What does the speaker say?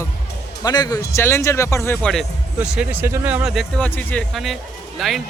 মানে চ্যালেঞ্জের ব্যাপার হয়ে পড়ে। তো সেজন্যই আমরা দেখতে পাচ্ছি যে এখানে লাইন।